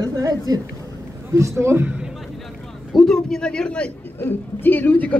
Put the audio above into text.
Знаете, что удобнее, наверное, те люди,